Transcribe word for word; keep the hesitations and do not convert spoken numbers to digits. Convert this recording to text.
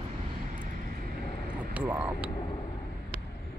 Blob.